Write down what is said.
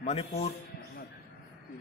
Manipur.